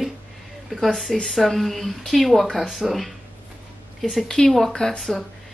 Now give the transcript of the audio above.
Because he's key worker, so he's a key worker, so.